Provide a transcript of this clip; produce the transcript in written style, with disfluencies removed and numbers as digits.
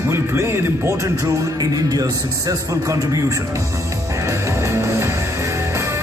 Will play an important role in India's successful contribution.